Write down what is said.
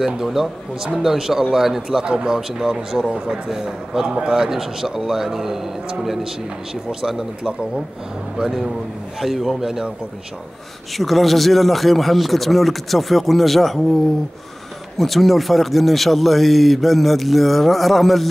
ساندونا، ونتمنى ان شاء الله يعني نتلاقاو معاهم شي نهار ونزورهم في هذا المقعد هذه، باش ان شاء الله يعني تكون يعني شي فرصة اننا نتلاقاوهم ويعني ونحييهم يعني عن قرب ان شاء الله. شكرا جزيلا أخي محمد، كنتمنوا لك التوفيق والنجاح ونتمنوا الفريق ديالنا ان شاء الله يبان رغم.